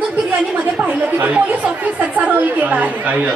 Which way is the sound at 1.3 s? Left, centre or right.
Right.